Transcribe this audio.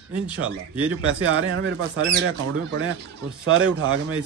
इंशाल्लाह। ये जो पैसे आ रहे हैं ना मेरे पास, सारे मेरे अकाउंट में पड़े हैं और सारे उठा के मैं।